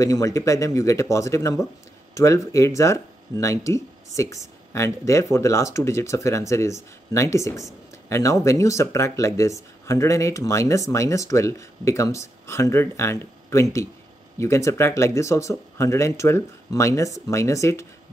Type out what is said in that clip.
When you multiply them, you get a positive number. 12 eights are 96, and therefore the last two digits of your answer is 96. And now when you subtract like this, 108 minus minus 12 becomes 120. You can subtract like this also, 112 minus minus 8.